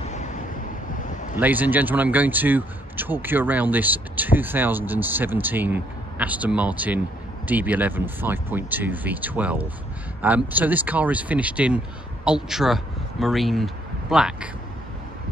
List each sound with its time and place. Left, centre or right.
0.0 s waves: left
1.0 s a sound: left
1.4 s a man's voice: centre